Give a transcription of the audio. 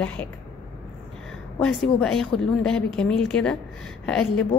حاجة. وهسيبه بقى ياخد لون ذهبي جميل كده، هقلبه.